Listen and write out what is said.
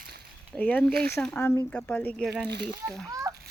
Ayan guys ang aming kapaligiran dito.